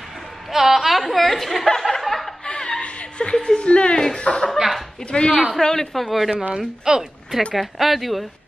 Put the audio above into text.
Oh, awkward. Zeg iets leuks. Ja. Iets waar jullie vrolijk van worden, man. Oh, trekken. Oh, duwen.